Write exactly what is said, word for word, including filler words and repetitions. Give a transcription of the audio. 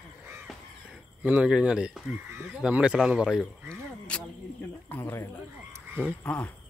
ഇങ്ങനെ നോക്കിക്കഴിഞ്ഞാലേ ഇത് നമ്മുടെ സ്ഥലമാണെന്ന് പറയുമോ? ആ, പറയല്ല. ആ.